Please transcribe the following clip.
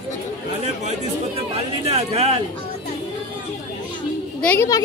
তাহলে 35 করতে পারলি না, খেল। দেখি।